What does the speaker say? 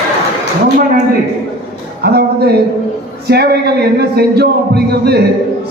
ரொம்ப நன்றி. அதாவது சேவைகள் என்ன செஞ்சோம் அப்படிங்கிறது.